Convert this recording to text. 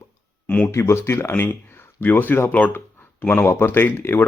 मोठी बसतील आणि व्यवस्थित हा प्लॉट तुम्हाला वापरता येईल एवढा.